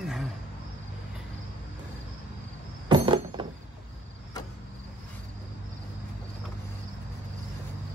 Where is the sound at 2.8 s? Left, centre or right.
Centre.